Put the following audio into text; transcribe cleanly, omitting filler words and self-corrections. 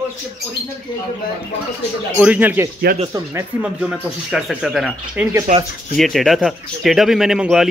Original के यार दोस्तों मैक्सिमम जो मैं कोशिश कर सकता था ना, इनके पास ये टेडा था, टेडा भी मैंने मंगवा लिया।